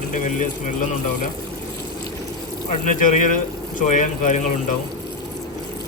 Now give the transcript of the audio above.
വലിയ സ്മെല്ലൊന്നും ഉണ്ടാവില്ല. അതിന് ചെറിയൊരു ചൊയയും കാര്യങ്ങളുണ്ടാവും.